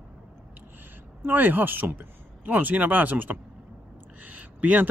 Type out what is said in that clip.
No ei hassumpi. On siinä vähän semmoista pientä.